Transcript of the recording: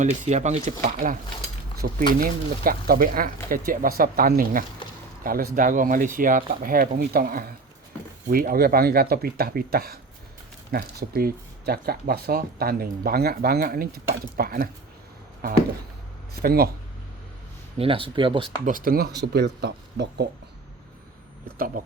Malaysia panggil cepak lah. Supi ni lekak tabiat kecek bahaso Taning lah. Kalu sedaro Malaysia tok pehe pun mitok maah. Wi ore panggil kato pitah-pitah. Nah, Supi cakak bahaso Taning. Bangak-bangak ni cepak-cepak nah. Ha, tu. Setengoh. Ni lah Supi boh setengoh, Supi letok pokok. Letok pokok.